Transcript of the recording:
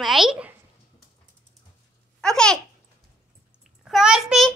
Right? Okay. Crosby.